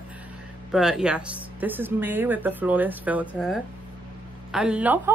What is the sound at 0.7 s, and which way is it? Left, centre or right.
Speech, centre.